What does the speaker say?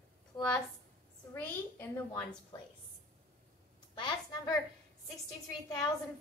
plus 3 in the ones place. Last number, 63,000.